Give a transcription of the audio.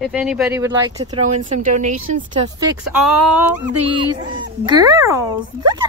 If anybody would like to throw in some donations to fix all these girls. Look at